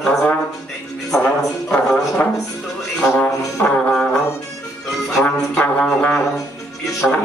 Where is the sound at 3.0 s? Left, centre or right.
Centre.